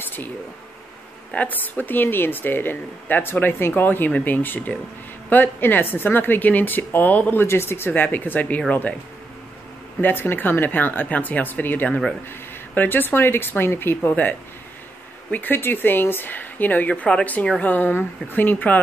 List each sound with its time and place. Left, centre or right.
1.3 s speech: left
7.4 s speech: left
10.0 s speech: left
15.3 s speech: left